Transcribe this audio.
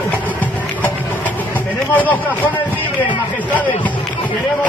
Tenemos dos cajones libres, majestades. Tenemos.